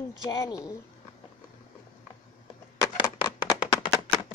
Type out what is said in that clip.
Jenny.